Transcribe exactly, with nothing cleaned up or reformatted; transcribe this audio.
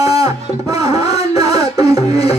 बहाना किसी।